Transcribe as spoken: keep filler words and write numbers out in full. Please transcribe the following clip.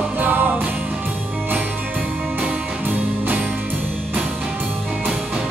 Dog.